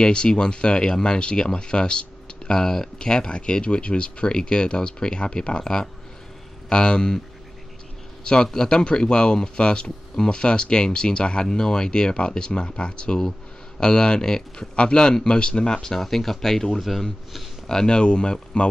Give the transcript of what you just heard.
AC-130, I managed to get my first care package, which was pretty good. I was pretty happy about that. So I've done pretty well on my first game, since I had no idea about this map at all. I learned it. I've learned most of the maps now. I think I've played all of them. I know all my